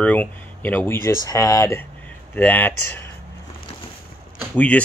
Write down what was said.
You know, we just had that. We just